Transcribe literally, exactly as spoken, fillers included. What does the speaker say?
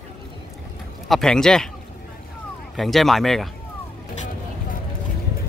阿平姐，平姐賣咩㗎？